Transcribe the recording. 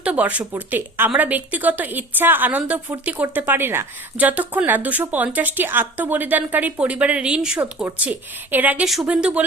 বর্ষপূর্তি। আমরা ব্যক্তিগত ইচ্ছা, আনন্দ ফুর্তি করতে পারি না যতক্ষণ না 250টি আত্মবলিদানকারী পরিবারের ঋণ শোধ করছি। এর আগে শুভেন্দু।